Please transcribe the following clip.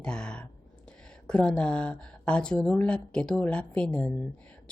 그러나 아주 놀랍게도 랍비는